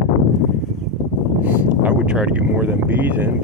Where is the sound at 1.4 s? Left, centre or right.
Right.